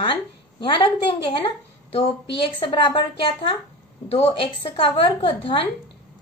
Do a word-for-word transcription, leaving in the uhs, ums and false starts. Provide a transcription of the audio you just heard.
मान यहाँ रख देंगे, है ना। तो पी एक्स बराबर क्या था, दो एक्स का वर्ग धन।